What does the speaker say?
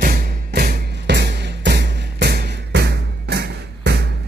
(no speech)